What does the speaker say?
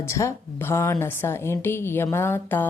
భానస ఏంటి? యమతా.